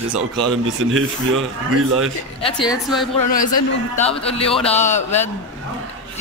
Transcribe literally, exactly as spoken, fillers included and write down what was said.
Ist auch gerade ein bisschen Hilf mir, Real Life. R T L zwei, Bruder, neue Sendung. David und Leona werden.